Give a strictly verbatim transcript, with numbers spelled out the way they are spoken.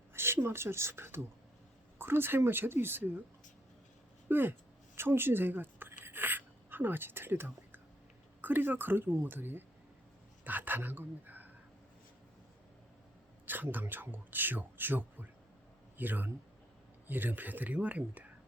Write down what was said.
십만 원짜리 수표도 그런 생명체도 있어요. 왜? 정신세계가 하나같이 틀리다 보니까. 그러니까 그런 용어들이 나타난 겁니다. 천당, 천국, 지옥, 지옥불 이런 이름표들이 말입니다.